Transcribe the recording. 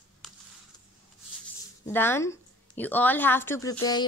Done. You all have to prepare.